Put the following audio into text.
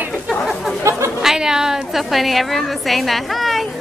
I know, it's so funny. Everyone was saying that. Hi.